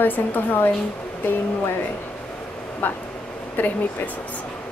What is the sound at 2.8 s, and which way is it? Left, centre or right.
A woman's voice, left.